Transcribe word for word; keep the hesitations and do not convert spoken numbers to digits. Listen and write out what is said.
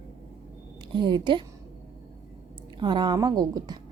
ಈ ರೀತಿ ಆರಾಮಾಗಿ ಹೋಗುತ್ತೆ.